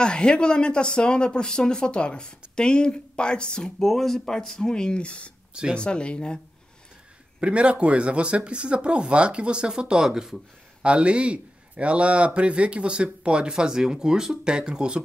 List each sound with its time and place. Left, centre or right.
0.0 s speech: left
3.6 s speech: centre; by 5.3 s left
5.5 s speech: right
5.8 s speech: left
7.3 s speech: right; by 10.4 s centre
10.8 s a man's voice: right